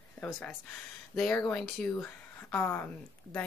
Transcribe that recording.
That was fast. They are going to